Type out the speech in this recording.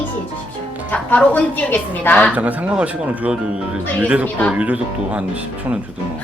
해주십시오. 자, 바로 운 띄우겠습니다. 아, 잠깐 생각할 시간을 줘야죠. 유재석도 한 10초는 주더만.